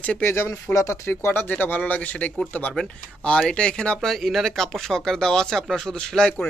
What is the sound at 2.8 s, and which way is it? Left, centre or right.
Speech, centre.